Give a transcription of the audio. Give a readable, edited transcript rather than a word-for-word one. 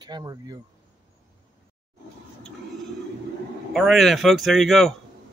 Camera view. Alrighty then, folks, there you go.